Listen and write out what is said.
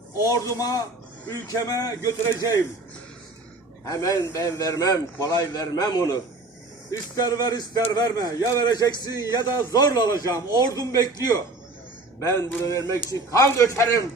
Orduma, ülkeme götüreceğim. Hemen ben vermem, kolay vermem onu. İster ver ister verme. Ya vereceksin ya da zorla alacağım. Ordum bekliyor. Ben bunu vermek için kan dökerim.